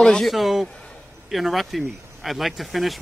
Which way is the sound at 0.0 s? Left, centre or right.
Centre.